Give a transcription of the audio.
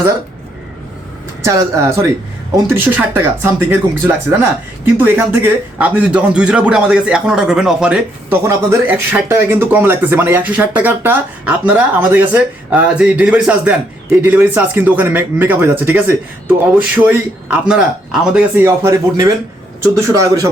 4, sorry, 2960 টাকা something এরকম কিছু লাগছে, তাই না? কিন্তু এখান থেকে আপনি যখন দুই জোড়া বুট আমাদের কাছে এখন অর্ডার করবেন অফারে, তখন আপনাদের 160 টাকা কিন্তু কম লাগতেছে। মানে 160 টাকাটা আপনারা আমাদের কাছে যে ডেলিভারি চার্জ দেন, এই ডেলিভারি চার্জ কিন্তু ওখানে মেকআপ হয়ে যাচ্ছে, ঠিক আছে? তো অবশ্যই আপনারা আমাদের কাছে এই অফারে বুট নেবেন, 1400 টাকা করে সব।